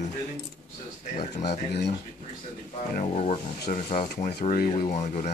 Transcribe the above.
Back to map again. You know, we're working from 7523. We want to go down.